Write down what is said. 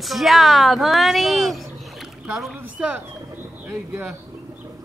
Job, honey. Paddle to the steps. There you go.